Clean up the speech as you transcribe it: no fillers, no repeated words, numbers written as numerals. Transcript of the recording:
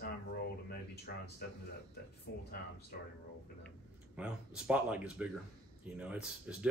Role to maybe try and step into that full-time starting role for them? Well, the spotlight gets bigger. You know, it's